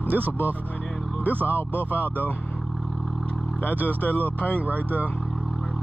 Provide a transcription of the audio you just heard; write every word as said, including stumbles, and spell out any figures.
This a buff. This a all buff out though. That's just that little paint right there.